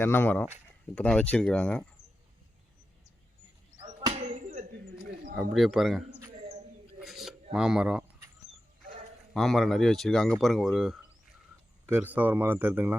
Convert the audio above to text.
தென்னை மரம் இப்போ தான் வச்சுருக்குறாங்க. அப்படியே பாருங்கள், மாமரம் நிறைய வச்சுருக்கு. அங்கே பாருங்கள், ஒரு பெருசாக ஒரு மரம் தெரியுதுங்களா?